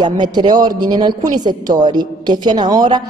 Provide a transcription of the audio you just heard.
A mettere ordine in alcuni settori che fino ad ora